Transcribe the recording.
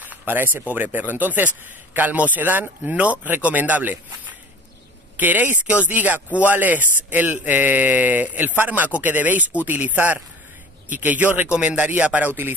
para ese pobre perro. Entonces, Calmosedán no recomendable. ¿Queréis que os diga cuál es el fármaco que debéis utilizar y que yo recomendaría para utilizar?